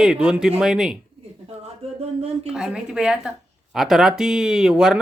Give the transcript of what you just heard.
2-3 महिने. काय माहिती बाई आता. आता राती वरण.